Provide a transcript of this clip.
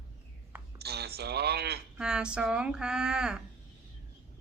52 52 ค่ะ